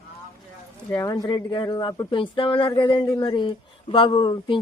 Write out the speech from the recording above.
రేవంత్ రెడ్డి గారు అప్పుడు పెంచుతామన్నారు కదండి, మరి బాబు.